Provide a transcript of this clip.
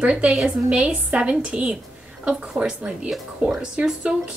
Birthday is May 17th. Of course, Lindy, of course. You're so